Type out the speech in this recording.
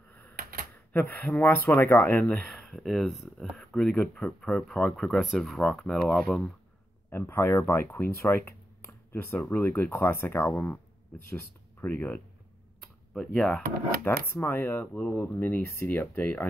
Yep, and the last one I got in is a really good prog progressive rock metal album, Empire by Queensryche. Just a really good classic album. It's just pretty good. But yeah, that's my little mini CD update. I